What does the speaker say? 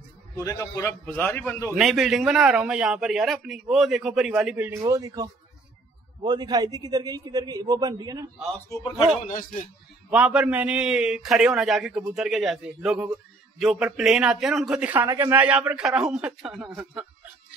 पूरे का पूरा बाजार ही बंद हो गया। नई बिल्डिंग बना रहा हूँ मैं यहाँ पर यार अपनी। वो देखो बड़ी वाली बिल्डिंग, वो देखो, वो दिखाई थी, किधर गई किधर गई, वो बन रही है ना। हाँ, उसके ऊपर खड़े होना इसलिए। वहां पर मैंने खड़े होना जाके कबूतर के जैसे, लोगों को जो ऊपर प्लेन आते हैं ना उनको दिखाना कि मैं यहाँ पर खड़ा हूँ, मत आना।